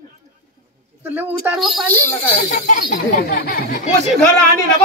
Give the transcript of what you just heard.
तर ले उतार हो पाणी. कोशी घर आणि ना.